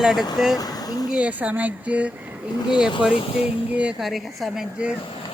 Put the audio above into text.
எடுத்து இங்கேயே சமைச்சு, இங்கேயே பொரித்து, இங்கேயே கறி சமைச்சு.